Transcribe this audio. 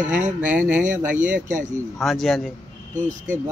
हैं, बहन है या भाई है या क्या चीज़ है। हाँ जी, हाँ जी। तो उसके बाद।